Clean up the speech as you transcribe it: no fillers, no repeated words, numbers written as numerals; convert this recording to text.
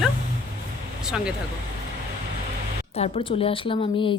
সঙ্গে থাকো। তারপর চলে আসলাম আমি এই।